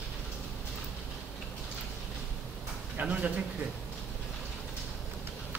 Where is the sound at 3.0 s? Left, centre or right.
Right.